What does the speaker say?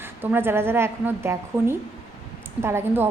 তোমরা যারা যারা এখনও দেখোনি তারা কিন্তু।